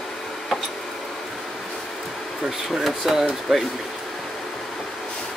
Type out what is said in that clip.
First one inside is biting me.